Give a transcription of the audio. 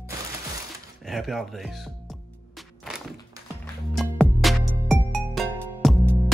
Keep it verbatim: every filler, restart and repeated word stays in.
And happy holidays.